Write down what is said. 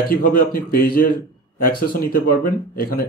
একইভাবে আপনি পেজের অ্যাক্সেসও নিতে পারবেন। এখানে।